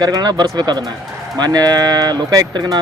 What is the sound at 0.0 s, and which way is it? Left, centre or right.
Speech, right.